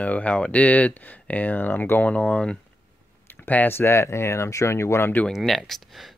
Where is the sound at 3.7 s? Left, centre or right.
Left.